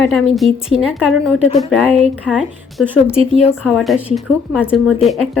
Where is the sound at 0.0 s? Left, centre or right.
Centre.